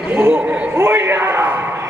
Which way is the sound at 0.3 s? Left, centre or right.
Centre.